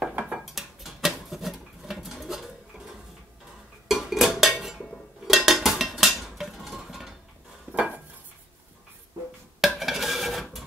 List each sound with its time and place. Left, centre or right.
0.1 s dishes: centre
0.4 s a sound: centre
3.9 s dishes: centre
7.7 s dishes: right
9.6 s stir: centre